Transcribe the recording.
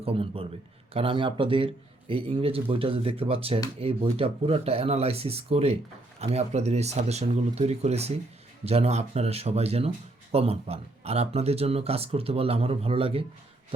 Common পড়বে। কারণ আমি আপনাদের এই ইংরেজি বইটা যে দেখতে পাচ্ছেন, এই বইটা পুরোটা অ্যানালাইসিস করে আমি আপনাদের এই সাজেশনগুলো তৈরি করেছি, যেন আপনারা সবাই যেন কমন পান। আর আপনাদের জন্য কাজ করতে পারলে আমারও ভালো লাগে। তো।